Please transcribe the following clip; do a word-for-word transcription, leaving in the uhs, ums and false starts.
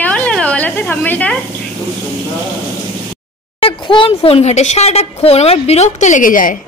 কেমন লাগলো বলো তো থাম্বনেলটা? সারাক্ষণ ফোন ঘাটে, সারাটাক্ষণ আমার বিরক্ত লেগে যায়।